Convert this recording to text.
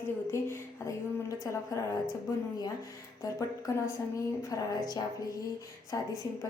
होते. आता येऊन म्हणलं चला फराळाचं बनवूया. तर पटकन असं मी फराळाची आपली ही साधी सिंपल.